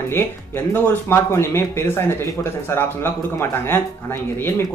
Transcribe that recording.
எந்த ஒரு ஸ்மார்ட் போன்லயுமே பெருசா இந்த டெலிபோட்டோ சென்சார் ஆப்ஷன்லாம் கொடுக்க மாட்டாங்க. ஆனா இங்க ரியல்மி.